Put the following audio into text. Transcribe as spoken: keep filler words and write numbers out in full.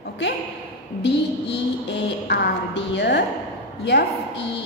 Okay, D E A R deer, F E.